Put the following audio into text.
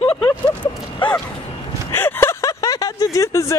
I had to do the